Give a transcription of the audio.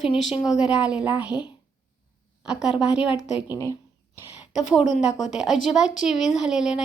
Finishing वगैरे आलेलं आहे. आकार भारी वाटतोय की नाही? तर फोडून दाखवते. अजिबात चिवी झालेले नाही.